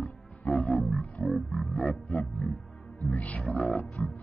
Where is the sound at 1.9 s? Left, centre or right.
Left.